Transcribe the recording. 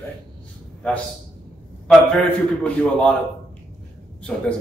Right? But very few people do a lot of, so it doesn't.